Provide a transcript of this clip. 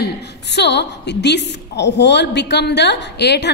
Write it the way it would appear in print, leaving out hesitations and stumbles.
So this whole become the 800.